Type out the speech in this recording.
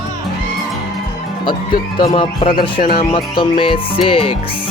ಅತ್ಯುತ್ತಮ ಪ್ರದರ್ಶನ, ಮತ್ತೊಮ್ಮೆ ಸಿಕ್ಸ್.